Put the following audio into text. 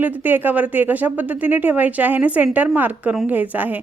होती ती एकावरती एक अशा पद्धतीने ठेवायची आहे आणि सेंटर मार्क करून घ्यायचं आहे.